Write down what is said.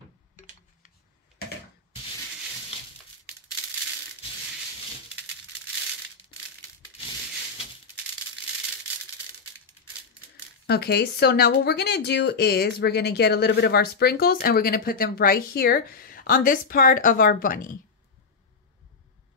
Okay, so now what we're gonna do is we're gonna get a little bit of our sprinkles and we're gonna put them right here on this part of our bunny.